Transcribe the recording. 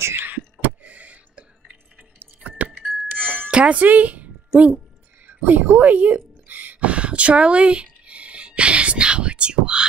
Cassie? Wait, who are you? Charlie? That is not what you want.